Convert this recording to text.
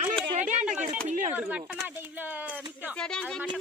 செடியாண்ட புல்லு ஒரு வட்டமா இவ்வளோ நிக்கும்.